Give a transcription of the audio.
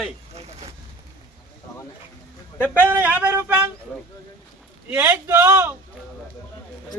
70 50 రూపాయలు. ఏక్ దో.